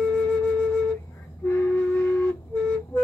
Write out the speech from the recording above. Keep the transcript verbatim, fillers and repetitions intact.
(no speech)